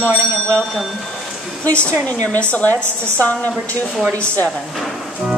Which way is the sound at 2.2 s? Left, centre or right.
Left.